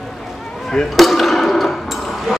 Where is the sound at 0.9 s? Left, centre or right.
Centre.